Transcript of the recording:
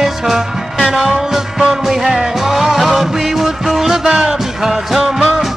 Her and all the fun we had. But we would fool about because her mom.